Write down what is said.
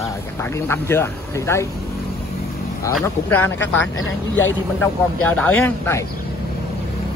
Các bạn yên tâm chưa? Thì đây nó cũng ra nè các bạn. Như vậy thì mình đâu còn chờ đợi ha. Đây.